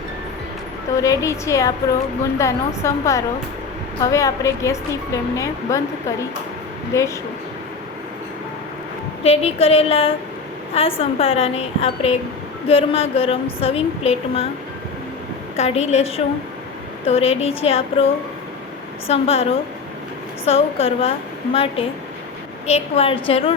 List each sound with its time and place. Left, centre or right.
0.9 s a woman's voice: centre
6.9 s a woman's voice: centre
9.2 s a woman's voice: left
15.5 s a woman's voice: left